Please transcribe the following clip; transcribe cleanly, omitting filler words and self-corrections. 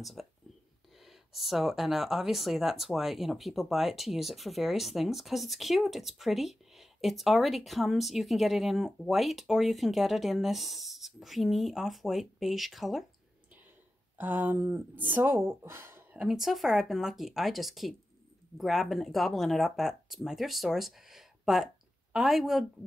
Of it. So, and obviously that's why, you know, people buy it to use it for various things, because it's cute, it's pretty. It already comes, you can get it in white or you can get it in this creamy off-white beige color. So, I mean, so far I've been lucky. I just keep grabbing, gobbling it up at my thrift stores, but I will